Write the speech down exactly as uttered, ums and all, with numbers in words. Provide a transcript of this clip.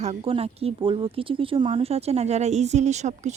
ভাগ্য না কি বলবো, কিছু কিছু মানুষ আছে না যারা ইজিলি সব কিছু।